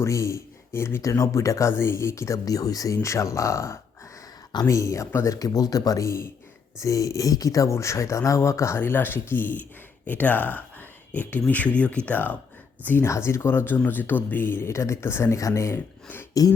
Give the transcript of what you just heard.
করি, এর ভিতরে 90টা কাজে এই কিতাব দিয়ে হয়েছে ইনশাল্লাহ। আমি আপনাদেরকে বলতে পারি যে এই কিতাবুল শয়তানা ওয়া কাহারিল আশিকি, এটা একটি মিশরীয় কিতাব, জিন হাজির করার জন্য যে তদবির, এটা দেখতেছেন এখানে। এই।